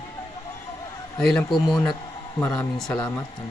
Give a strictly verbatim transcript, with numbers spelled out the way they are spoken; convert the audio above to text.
Ayun lang po muna at maraming salamat.